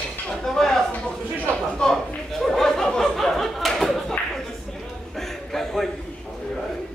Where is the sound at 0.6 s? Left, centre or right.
Centre.